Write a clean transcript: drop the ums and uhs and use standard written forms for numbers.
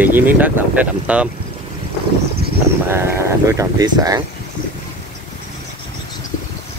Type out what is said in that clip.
Với miếng đất là một cái đầm tôm, đầm nuôi trồng thủy sản.